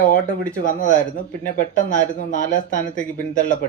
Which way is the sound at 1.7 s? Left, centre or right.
Left.